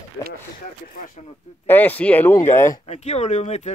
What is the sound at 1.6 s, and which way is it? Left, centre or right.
Speech, centre.